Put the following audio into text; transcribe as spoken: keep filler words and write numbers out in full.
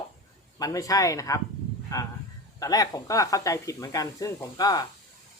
มันไม่ใช่นะครับอ่าตอนแรกผมก็เข้าใจผิดเหมือนกัน ซึ่งผมก็